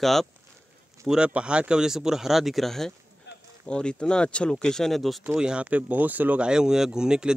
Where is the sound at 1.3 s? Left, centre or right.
Right; by 2.9 s centre.